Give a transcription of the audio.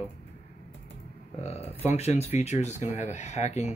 Functions, features, it's going to have a hacking.